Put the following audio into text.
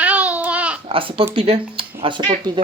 असं पप्पी दे, असं पप्पी दे.